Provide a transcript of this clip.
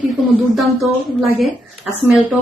কি কোনো দুর্দান্ত লাগে, আর স্মেলটাও।